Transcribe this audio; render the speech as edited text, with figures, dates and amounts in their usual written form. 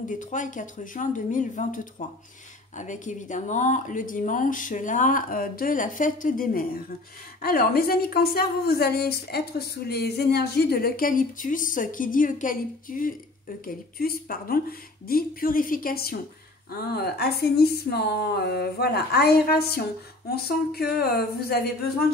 Des 3 et 4 juin 2023, avec évidemment le dimanche là de la fête des mères. Alors, mes amis Cancer, vous allez être sous les énergies de l'eucalyptus. Qui dit eucalyptus, pardon, dit purification, hein, assainissement, voilà, aération. On sent que vous avez besoin de